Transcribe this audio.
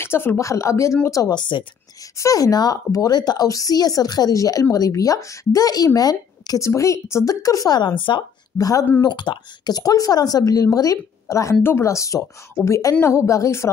حتى في البحر الأبيض المتوسط. فهنا بوريطة أو السياسة الخارجية المغربية دائما كتبغي تذكر فرنسا بهذه النقطة، كتقول فرنسا باللي المغرب راه عنده بلاصتو وبأنه باغي.